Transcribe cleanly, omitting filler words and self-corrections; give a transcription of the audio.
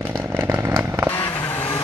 (no speech)